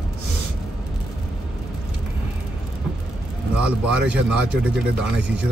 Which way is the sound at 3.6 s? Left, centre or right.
Centre.